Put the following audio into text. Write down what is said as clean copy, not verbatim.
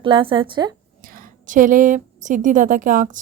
Class আছে। ছেলে সিদ্ধিদাতাকে আঁকছে।